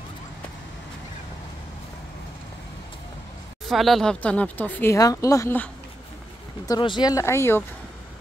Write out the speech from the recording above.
على الهبطه نهبطوا فيها. الله الله، الدروج يلا أيوب.